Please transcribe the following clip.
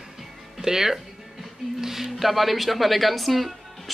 There. Da waren nämlich noch meine ganzen